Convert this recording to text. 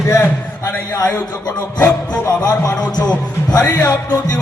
બેન અને અહીંયા આયોજકોનો ખૂબ ખૂબ આભાર માનું છું. ફરી આપનું.